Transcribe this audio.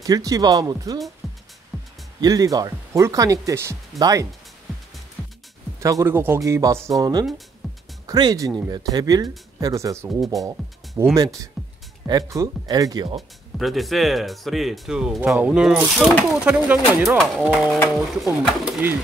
길티 바하무트 일리갈 볼카닉 대시 9. 자, 그리고 거기 맞서는 크레이지님의 데빌 페르세우스 오버 모멘트 F L기어. Ready set 3, 2, 1. 자, 오늘 평소 촬영장이 아니라 조금 이